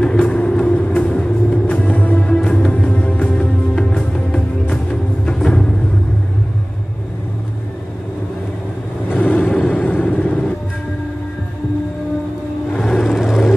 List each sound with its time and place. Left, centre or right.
0.0 s music: centre; by 2.2 s left
2.2 s music: centre
2.7 s music: left
3.7 s music: centre
9.1 s vehicle: left
12.8 s vehicle: centre